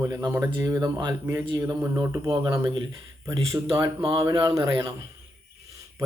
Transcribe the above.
നമ്മുടെ ജീവിതം, ആത്മീയ ജീവിതം മുന്നോട്ട് പോകണമെങ്കിൽ പരിശുദ്ധാത്മാവിനാൽ നിറയണം.